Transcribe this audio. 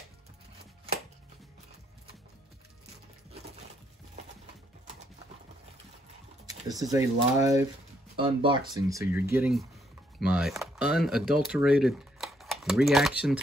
This is a live unboxing, so you're getting my unadulterated reaction.